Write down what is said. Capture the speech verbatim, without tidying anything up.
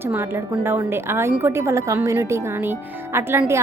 మాట్లాడకుండా ఉండే, ఇంకోటి వాళ్ళ కమ్యూనిటీ కానీ అట్లాంటి.